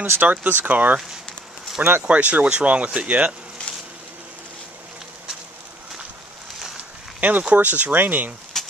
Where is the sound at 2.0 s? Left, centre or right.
Right.